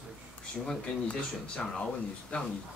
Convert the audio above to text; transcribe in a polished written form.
询问给你一些选项，然后问你让你。